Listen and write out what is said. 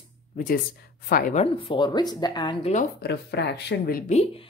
which is phi 1, for which the angle of refraction will be